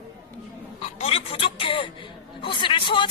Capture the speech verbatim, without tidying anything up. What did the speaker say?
물이 부족해. 호스를 소화.